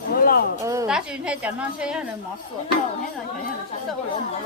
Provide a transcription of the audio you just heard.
Ta chỉ thấy cho nó sẽ là mỏ sủa thôi, hết là phải là sợ lỗ mỏ.